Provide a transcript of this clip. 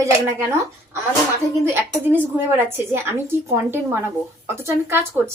যাক না কেন, আমাদের মাথায় কিন্তু একটা জিনিস ঘুরে বেড়াচ্ছে যে আমি কি কন্টেন্ট বানাবো, অথচ আমি কাজ করছি।